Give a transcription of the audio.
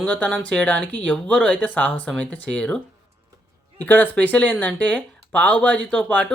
దొంగతనం చేయడానికి ఎవ్వరు అయితే సాహసం అయితే చేయరు. ఇక్కడ స్పెషల్ ఏంటంటే పావుబాజీతో పాటు.